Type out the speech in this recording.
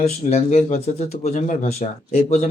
Language বা চতুর্থ প্রজন্মের ভাষা। এই প্রজন্মের।